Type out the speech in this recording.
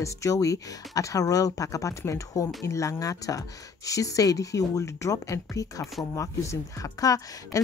Joey at her Royal Park apartment home in Langata. She said he would drop and pick her from work using her car and